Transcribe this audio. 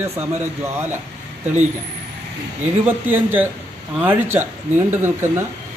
സമരജ്വാല തെളിയിക്കാം. 75 ആഴ്ച നീണ്ടു നിൽക്കുന്ന.